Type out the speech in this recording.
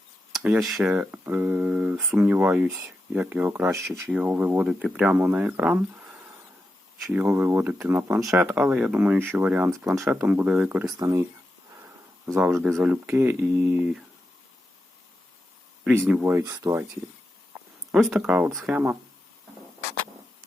Я ще сумніваюсь, як його краще, чи його виводити прямо на екран, чи його виводити на планшет, але я думаю, що варіант з планшетом буде використаний завжди залюбки, і різні бувають ситуації. Ось така от схема.